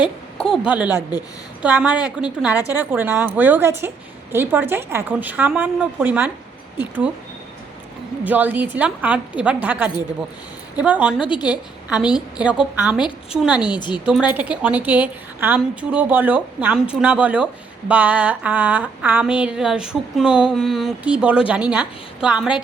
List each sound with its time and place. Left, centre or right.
0.5 s a woman's voice: centre
8.2 s a woman's voice: centre
11.3 s a woman's voice: centre
11.9 s a woman's voice: centre
13.6 s a woman's voice: centre
14.0 s a woman's voice: centre